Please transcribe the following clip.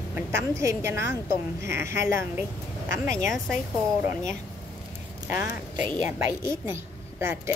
Mình tắm thêm cho nó một tuần hai lần đi. Tắm mà nhớ sấy khô rồi nha. Đó, trị 7X này là trị.